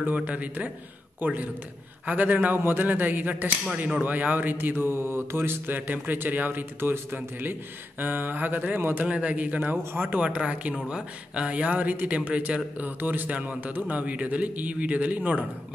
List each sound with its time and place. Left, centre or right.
0.0 s a man's voice: right
9.0 s a man's voice: right
10.2 s a man's voice: centre